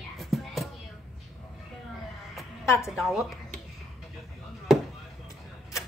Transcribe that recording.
That's a dollop.